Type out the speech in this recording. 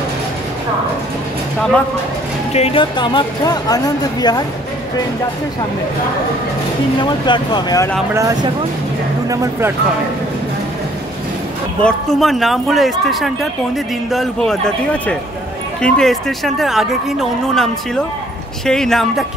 ট্রেনটা কামাখ্যা আনন্দ বিহার ট্রেন যাচ্ছে সামনে 3 নম্বর প্ল্যাটফর্মে, আর আমরা আছি এখন 2 নম্বর প্ল্যাটফর্মে। বর্তমান নাম হলো স্টেশনটার পণ্ডিত দীনদয়াল উপাধ্যায়, ঠিক আছে? কিন্তু স্টেশনটার আগে কিন্তু অন্য নাম ছিল, সেই নামটা।